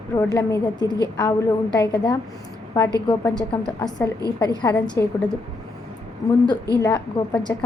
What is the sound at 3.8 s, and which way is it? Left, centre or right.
A woman's voice, centre.